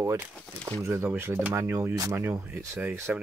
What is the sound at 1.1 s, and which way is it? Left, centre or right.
Speech, right.